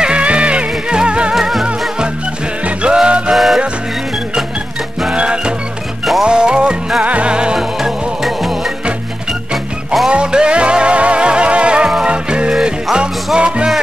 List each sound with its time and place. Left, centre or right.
0.0 s music: right
1.3 s music: centre
2.6 s music: right
3.3 s music: centre
5.1 s music: right
7.5 s music: centre
10.0 s music: centre